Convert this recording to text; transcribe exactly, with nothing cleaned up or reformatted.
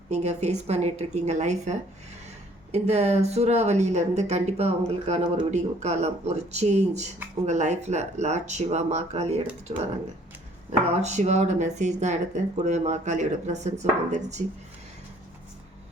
நீங்கள் ஃபேஸ் பண்ணிகிட்ருக்கீங்க லைஃப்பை. இந்த சூறாவளியிலேருந்து கண்டிப்பாக உங்களுக்கான ஒரு விடிவு காலம், ஒரு சேஞ்ச் உங்கள் லைஃப்பில் லார்ட் சிவா, மாகாளி எடுத்துகிட்டு வராங்க. லார்ட் சிவாவோட மெசேஜ் தான் எடுத்தேன். கூடவே மாகாளியோட ப்ரெசன்ஸும் வந்துருச்சு.